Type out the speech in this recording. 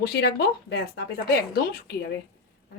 বসিয়ে রাখবো, ব্যাস তাপে তাপে একদম শুকিয়ে যাবে।